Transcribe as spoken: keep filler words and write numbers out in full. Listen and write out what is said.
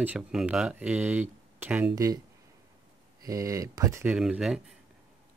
Çapımda e, kendi e, patilerimize.